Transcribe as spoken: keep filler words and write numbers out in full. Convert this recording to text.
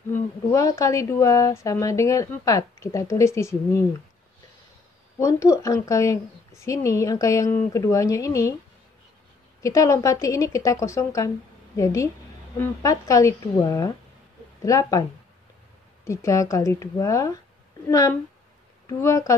dua kali dua sama dengan empat. Kita tulis di sini. Untuk angka yang sini, angka yang keduanya ini, kita lompati ini, kita kosongkan. Jadi empat kali dua, delapan. tiga kali dua, enam. dua kali